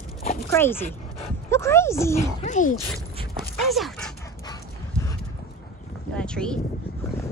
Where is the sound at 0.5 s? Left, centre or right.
Centre.